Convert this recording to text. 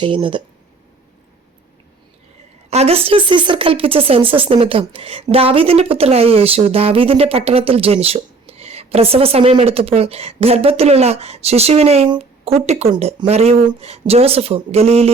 ചെയ്യുന്നത്. Augustus Caesar കൽപ്പിച്ച census നിമിത്തം ദാവീദിന്റെ പുത്രനായ യേശു ദാവീദിന്റെ പട്ടണത്തിൽ ജനിച്ചു. പ്രസവ സമയമെടുത്തപ്പോൾ ഗർഭത്തിലുള്ള ശിശുവിനെയും കൂട്ടിക്കൊണ്ട് മറിയവും ജോസഫും.